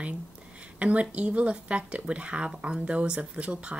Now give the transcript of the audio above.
And what evil effect it would have on those of little piety.